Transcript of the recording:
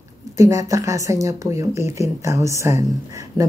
Tinatakasan niya po yung 18,000 na